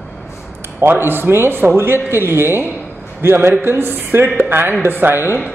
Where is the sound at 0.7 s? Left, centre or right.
Right.